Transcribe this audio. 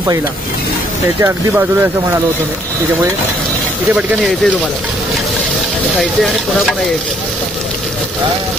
पहिला त्याच्या अगदी बाजूला असं म्हणालो होतो मी, त्याच्यामुळे इथे पटकन यायचं आहे तुम्हाला, खायचं आहे आणि पुन्हा पुन्हा यायचं आहे.